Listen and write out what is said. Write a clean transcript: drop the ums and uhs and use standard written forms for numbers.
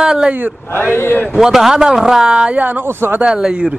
La yidhi wadahadal raayaana u socdaa la yidhi.